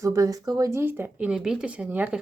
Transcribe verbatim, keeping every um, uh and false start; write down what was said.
Обов'язково дійте і не бійтеся ніяких.